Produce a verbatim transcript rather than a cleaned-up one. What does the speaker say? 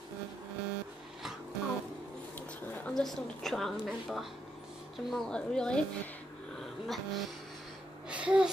Oh, I'm just gonna try and remember tomorrow, really. Um,